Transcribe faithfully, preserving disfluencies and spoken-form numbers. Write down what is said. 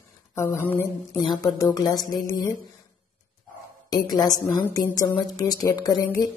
अब हमने यहाँ पर दो ग्लास ले ली है। एक ग्लास में हम तीन चम्मच पेस्ट ऐड करेंगे।